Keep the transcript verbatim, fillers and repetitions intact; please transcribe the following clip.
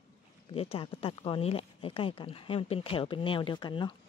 ยายจ๋าก็ตัดกอนี้แหละใกล้ๆกันให้มันเป็นแถวเป็นแนวเดียวกันเนาะ